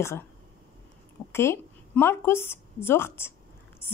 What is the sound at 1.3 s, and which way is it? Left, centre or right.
A woman's voice, centre.